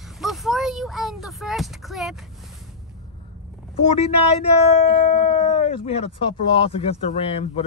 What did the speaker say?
Before you end the first clip, 49ers! We had a tough loss against the Rams, but